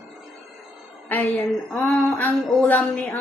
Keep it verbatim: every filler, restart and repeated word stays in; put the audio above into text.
Ayan, oh, ang ulam ni.